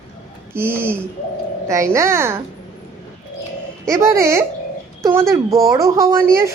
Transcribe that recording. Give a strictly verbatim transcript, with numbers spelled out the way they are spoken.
কি, তাই না? এবারে তোমাদের বড় হওয়া নিয়ে।